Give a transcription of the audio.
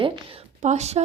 Padshah.